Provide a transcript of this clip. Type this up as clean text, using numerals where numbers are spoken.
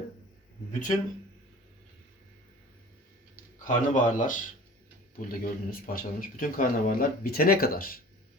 Bütün karnabaharlar, burada gördüğünüz parçalanmış bütün karnabaharlar bitene kadar.